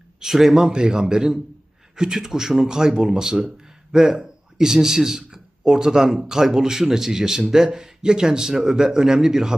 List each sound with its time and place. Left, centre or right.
0.2 s a man's voice: centre
0.7 s a man's voice: centre